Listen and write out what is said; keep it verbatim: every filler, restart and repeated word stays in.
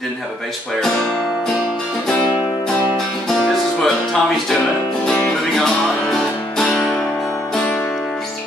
Didn't have a bass player. This is what Tommy's doing. Moving on.